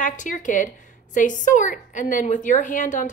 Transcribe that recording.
Back to your kid, say sort, and then with your hand on